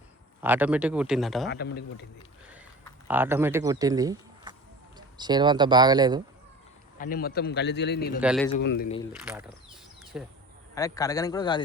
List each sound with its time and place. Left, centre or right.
0.4 s speech: centre
1.5 s a man's voice: left
3.1 s speech: centre
7.0 s a man's voice: left
8.2 s speech: centre
8.5 s a man's voice: left
9.2 s speech: centre
10.8 s a man's voice: centre